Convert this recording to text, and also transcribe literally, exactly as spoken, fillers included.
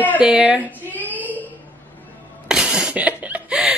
There.